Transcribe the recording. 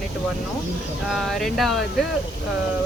பண்ணிட்டு வரணும். ரெண்டாவது.